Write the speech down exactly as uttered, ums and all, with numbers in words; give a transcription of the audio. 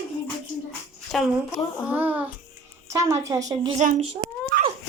Tamam. Aa, tamam arkadaşlar, düzelmiş.